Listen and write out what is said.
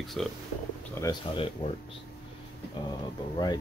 Up. So that's how that works. But right